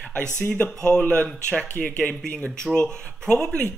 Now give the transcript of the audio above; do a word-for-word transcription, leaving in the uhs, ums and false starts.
I see the Poland-Czechia game being a draw, probably.